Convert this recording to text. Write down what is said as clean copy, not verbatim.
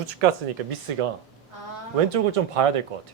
우측 갔으니까 미스가 아. 왼쪽을 좀 봐야 될 것 같아요.